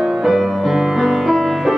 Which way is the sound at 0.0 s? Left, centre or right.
Centre.